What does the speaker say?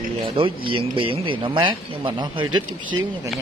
Đối diện biển thì nó mát nhưng mà nó hơi rít chút xíu nha cả nhà.